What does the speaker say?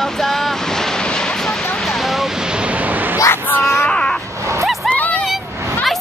Delta. That's not Delta. Nope. That's Ah. That's not him. I